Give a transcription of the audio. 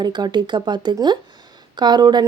காட்டியிருக்கா பார்த்துங்க. காரோட.